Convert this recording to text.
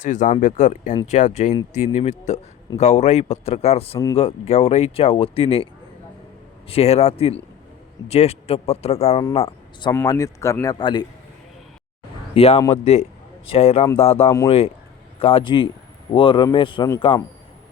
जांभेकर यांच्या जयंतीनिमित्त गेवराई पत्रकार संघ गेवराईच्या वतीने शहरातील ज्येष्ठ पत्रकारांना सन्मानित करण्यात आले. यामध्ये शायरामदादा मुळे काजी व रमेश रणकाम.